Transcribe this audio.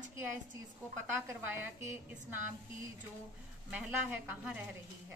किया, इस चीज़ को पता करवाया कि इस नाम की जो महिला है कहाँ रह रही है।